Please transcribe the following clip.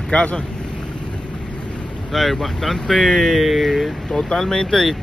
Casas. O sea, es bastante, totalmente distinto.